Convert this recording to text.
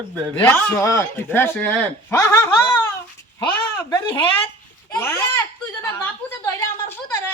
দেখছ কি ফ্যাশন। হ্যাঁ হ্যাঁ হ্যাঁ হ্যাঁ, ভেরি হ্যাট। এই যে তুই যেন বাপুতে দইরা আমার পুতারে।